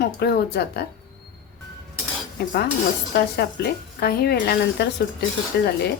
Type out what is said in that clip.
मोकळे होत जातात. हे पहा, मस्त असे आपले काही वेळानंतर सुट्टे सुट्टे झाले.